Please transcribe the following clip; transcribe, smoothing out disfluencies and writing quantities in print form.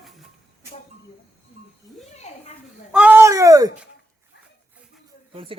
ತುಳಸಿ.